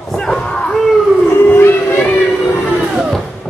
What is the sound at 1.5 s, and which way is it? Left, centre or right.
Music, left.